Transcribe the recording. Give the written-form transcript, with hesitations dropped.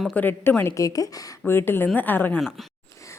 നമുക്കൊരു 8 മണിക്കേക്ക് വീട്ടിൽ നിന്ന് ഇറങ്ങണം.